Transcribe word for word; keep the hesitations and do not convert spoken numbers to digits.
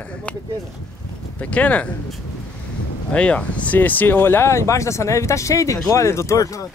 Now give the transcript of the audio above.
Uma pequena. Pequena? Aí, ó. Se, se olhar embaixo dessa neve, tá cheio de gole do torto.